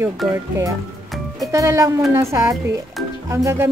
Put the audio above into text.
Yogurt. Kaya ito na lang muna sa ati. Ang gagamitin.